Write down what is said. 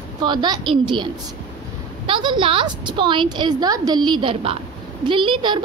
For the Indians. Now the last point is the Delhi Darbar. Delhi Darbar.